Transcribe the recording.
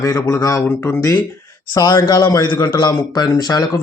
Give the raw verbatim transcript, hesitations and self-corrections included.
అవైలబుల్గా ఉంటుంది. సాయంకాలం ఐదు గంటల ముప్పై నిమిషాలకు.